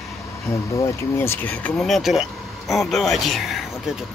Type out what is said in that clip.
Два тюменских аккумулятора. Вот давайте вот этот.